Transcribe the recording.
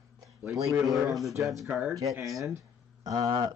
Blake Wheeler on the Jets card. Jets. And?